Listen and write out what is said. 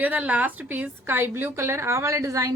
The last piece sky blue colour. آہ والے design.